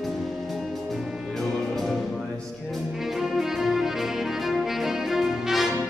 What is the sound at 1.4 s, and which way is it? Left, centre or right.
Music, centre.